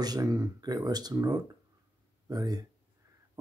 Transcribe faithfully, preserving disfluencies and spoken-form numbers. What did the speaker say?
In Great Western Road, very.